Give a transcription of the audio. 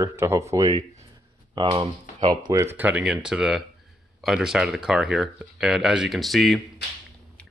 To hopefully help with cutting into the underside of the car here. And as you can see,